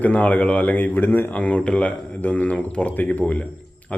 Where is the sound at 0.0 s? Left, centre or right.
Centre.